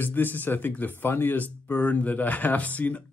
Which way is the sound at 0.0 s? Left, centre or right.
Left.